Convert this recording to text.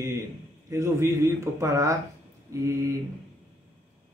Resolvi vir para o Pará e.